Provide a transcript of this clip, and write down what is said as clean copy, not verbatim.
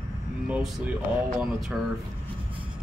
Mostly all on the turf.